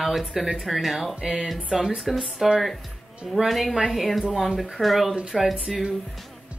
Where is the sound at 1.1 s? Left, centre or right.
Right.